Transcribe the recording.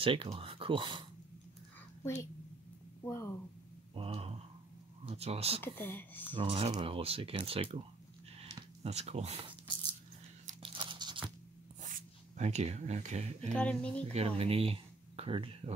Seiko, cool. Wait, whoa. Wow, that's awesome. Look at this. I don't have a whole Seiken Seiko. That's cool. Thank you. Okay. We got a mini card. We got a mini card.